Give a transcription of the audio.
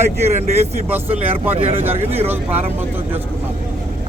2 AC బస్సులను ఏర్పాటు చేయడం జరిగింది. ఈరోజు ప్రారంభోత్సవం చేసుకున్నాం.